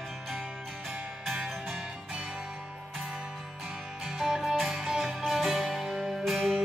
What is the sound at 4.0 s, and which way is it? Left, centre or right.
Music, centre.